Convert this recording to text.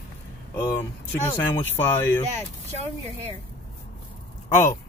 Chicken sandwich fire. Dad, show him your hair. Oh.